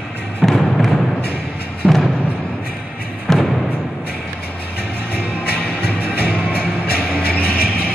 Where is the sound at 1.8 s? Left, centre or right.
Right.